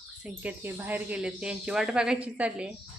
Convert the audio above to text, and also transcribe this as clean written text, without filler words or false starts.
संकेत हे बाहेर गेले, त्यांची वाट बघायची चालली.